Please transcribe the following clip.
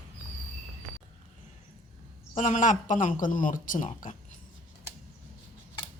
അപ്പോൾ നമ്മൾ അപ്പം നമുക്കൊന്ന് മുറിച്ച് നോക്കാം.